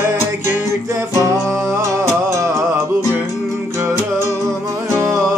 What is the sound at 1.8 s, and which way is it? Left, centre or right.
Music, right.